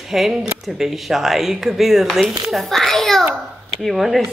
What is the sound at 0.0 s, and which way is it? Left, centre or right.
Speech, centre.